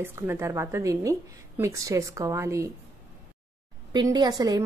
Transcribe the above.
వేసుకున్న తర్వాత దీన్ని మిక్స్ చేసుకోవాలి. పిండి అసలు ఏం